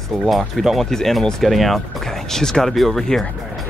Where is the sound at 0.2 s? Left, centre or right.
Centre.